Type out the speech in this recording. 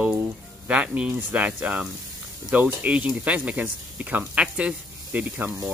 That means that those aging defense mechanisms become active, they become more